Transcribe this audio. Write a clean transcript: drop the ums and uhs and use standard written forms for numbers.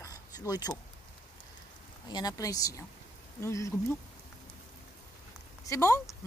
Ça doit être ça. Il y en a plein ici. Hein. Non, juste comme ça. C'est bon?